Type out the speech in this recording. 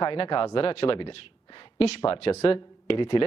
Kaynak ağızları açılabilir. İş parçası eritilerek